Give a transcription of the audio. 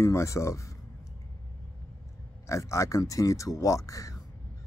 Myself as I continue to walk.